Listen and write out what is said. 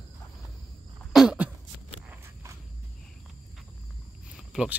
Blok.